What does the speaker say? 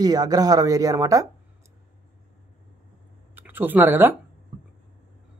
ఈ అగ్రహారం ఏరియా అనమాట. చూస్తున్నారు కదా.